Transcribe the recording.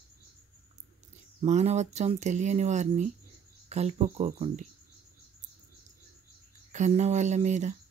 మానవత్వం తెలియని వారిని కలుపుకోకండి. కన్నవాళ్ళ మీద.